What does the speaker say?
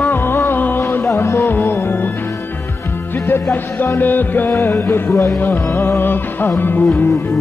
Amour, tu te caches dans le cœur des croyants, amour.